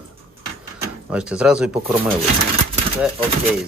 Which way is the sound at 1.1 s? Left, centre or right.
Centre.